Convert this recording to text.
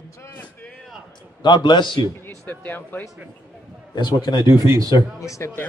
God bless you. Can you step down, please? Yes, what can I do for you, sir? Can you step down?